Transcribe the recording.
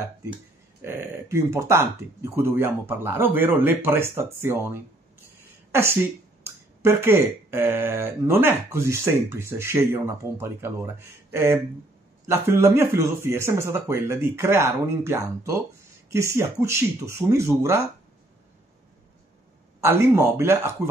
Aspetti più importanti di cui dobbiamo parlare, ovvero le prestazioni. Eh sì, perché non è così semplice scegliere una pompa di calore. La mia filosofia è sempre stata quella di creare un impianto che sia cucito su misura all'immobile a cui